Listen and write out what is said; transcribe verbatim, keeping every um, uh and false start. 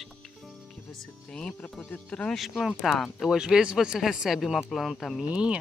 Que você tem para poder transplantar. Ou às vezes você recebe uma planta minha.